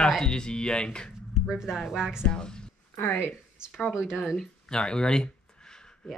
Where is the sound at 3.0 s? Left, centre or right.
Left.